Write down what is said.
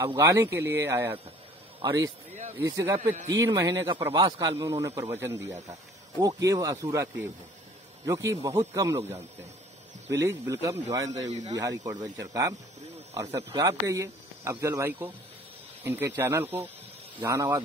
अफगानी के लिए आया था और इस जगह पे 3 महीने का प्रवास काल में उन्होंने प्रवचन दिया था। वो केव असुरा केव है, जो कि बहुत कम लोग जानते हैं। Please welcome join the Bihar Eco Adventure camp और सब्सक्राइब करिए अफजल भाई को, इनके चैनल को, जहानाबाद।